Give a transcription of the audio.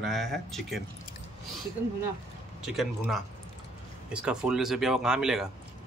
बनाया है चिकन भुना। चिकन भुना। इसका फुल रेसिपी आपको कहाँ मिलेगा?